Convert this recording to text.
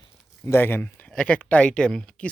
দেখেন এক একটা আইটেম কি।